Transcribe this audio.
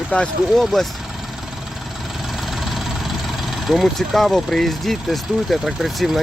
Черкаську область. Кому цікаво, приїздіть, тестуйте, тракторці в.